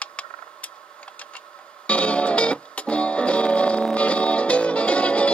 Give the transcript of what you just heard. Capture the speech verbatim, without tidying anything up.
(no speech)